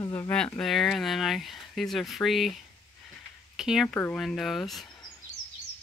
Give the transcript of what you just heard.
There's a vent there, and then these are free camper windows.